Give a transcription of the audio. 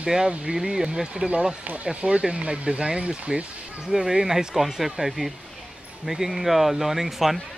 They have really invested a lot of effort in designing this place. This is a very nice concept, I feel, making learning fun.